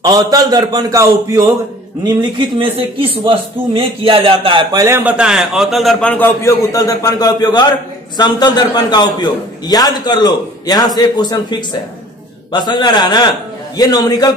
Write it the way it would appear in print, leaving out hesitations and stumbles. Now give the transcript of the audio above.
अवतल दर्पण का उपयोग निम्नलिखित में से किस वस्तु में किया जाता है? पहले हम बताएं, अवतल दर्पण का उपयोग, उत्तल दर्पण का उपयोग और समतल दर्पण का उपयोग याद कर लो। यहां से क्वेश्चन फिक्स है, बस समझ में आ रहा है ना। ये न्यूमेरिकल।